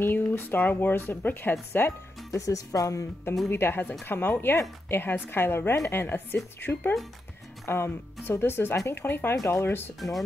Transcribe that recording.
New Star Wars BrickHeadz set. This is from the movie that hasn't come out yet. It has Kylo Ren and a Sith Trooper. So this is, I think, $25 normally.